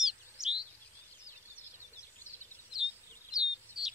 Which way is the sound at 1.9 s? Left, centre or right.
Left.